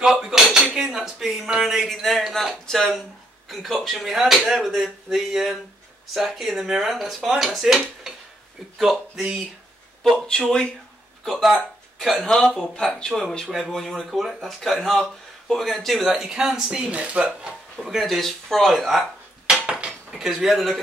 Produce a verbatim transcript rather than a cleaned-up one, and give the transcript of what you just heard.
Got, we've got the chicken that's been marinating there in that um, concoction we had there with the, the um, sake and the mirin. That's fine, that's in. We've got the bok choy, we've got that cut in half, or pak choy, whichever one you want to call it. That's cut in half. What we're going to do with that, you can steam it, but what we're going to do is fry that, because we had a look at